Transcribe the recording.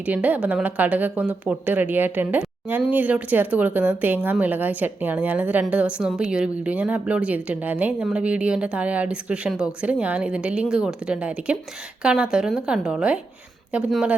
അപ്പോൾ നമ്മളെ കടുകൊക്കെ ഒന്ന് പൊട്ടി റെഡിയായിട്ടുണ്ട്. ഞാനിനി ഇതിലോട്ട് ചേർത്ത് കൊടുക്കുന്നത് തേങ്ങാ മിളകായ് ചട്നിയാണ്. ഞാനത് 2 ദിവസം മുമ്പ് ഈ ഒരു വീഡിയോ ഞാൻ അപ്ലോഡ് ചെയ്തിട്ടുണ്ടായിരുന്നേ. നമ്മുടെ വീഡിയോന്റെ താഴെ ആ ഡിസ്ക്രിപ്ഷൻ ബോക്സിൽ ഞാൻ ഇതിന്റെ ലിങ്ക് കൊടുത്തിട്ടുണ്ടായിരിക്കും, കാണാത്തവരൊന്ന് കണ്ടോളൂ. അപ്പം നമ്മൾ